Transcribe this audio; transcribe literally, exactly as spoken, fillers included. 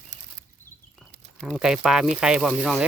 หางไก่ปลามีไข่พร้อมพี่น้องเอ้ย